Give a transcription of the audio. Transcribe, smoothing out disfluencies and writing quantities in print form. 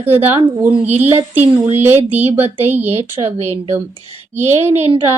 பிறகுதான் உன் இல்லத்தின் உள்ளே தீபத்தை ஏற்ற வேண்டும். ஏனென்றால்.